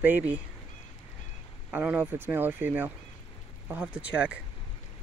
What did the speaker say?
Baby. I don't know if it's male or female. I'll have to check.